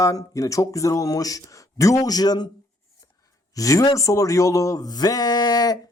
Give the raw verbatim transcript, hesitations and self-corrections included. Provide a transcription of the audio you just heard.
Yine çok güzel olmuş. Duosion, Reverse Holo Riolu ve